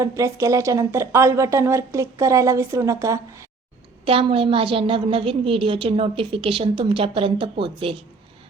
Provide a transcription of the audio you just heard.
Press केल्याच्या नंतर all बटनवर click करायला विसरू नका, त्यामुळे माझ्या नवनवीन व्हिडिओचे नोटिफिकेशन तुमच्यापर्यंत पोहोचेल.